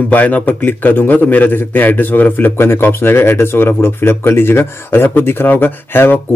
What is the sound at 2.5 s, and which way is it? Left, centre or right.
Speech, left.